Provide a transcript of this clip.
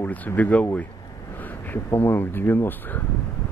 Улице Беговой. Еще, по-моему, в 90-х.